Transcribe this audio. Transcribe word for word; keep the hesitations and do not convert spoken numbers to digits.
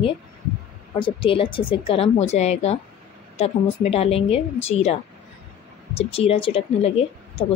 और जब तेल अच्छे से गर्म हो जाएगा तब हम उसमें डालेंगे जीरा। जब जीरा चटकने लगे तब।